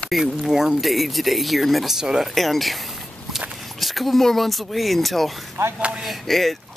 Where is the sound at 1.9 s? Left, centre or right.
Centre.